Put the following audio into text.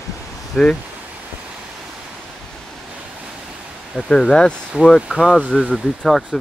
See? Right there, that's what causes the